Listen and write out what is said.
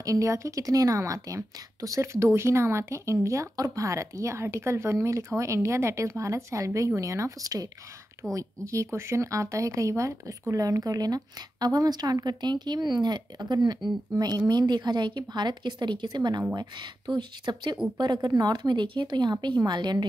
India के कितने नाम आते हैं, तो सिर्फ दो ही नाम आते हैं, इंडिया और भारत। ये आर्टिकल 1 में लिखा हुआ है, India that is Bharat shall be union of state. तो ये क्वेश्चन आता है कई बार, तो इसको लर्न कर लेना। अब हम स्टार्ट करते हैं कि अगर मेन देखा जाए कि भारत किस तरीके से बना हुआ है, तो सबसे ऊपर अगर नॉर्थ में देखिए तो यहाँ पे हिमालयन।